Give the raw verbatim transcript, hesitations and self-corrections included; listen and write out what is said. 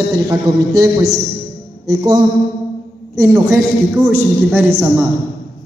Ri comité pues ek'o nojel kik'u'x nkib'än ri samaj.